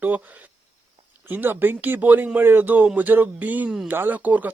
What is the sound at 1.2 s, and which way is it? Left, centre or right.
A man's voice, right.